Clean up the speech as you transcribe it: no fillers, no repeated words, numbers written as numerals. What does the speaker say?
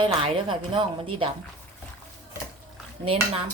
หลายเด้อค่ะพี่น้องมันที่ดำ เน้นน้ำ